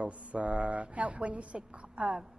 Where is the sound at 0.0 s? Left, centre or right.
Right.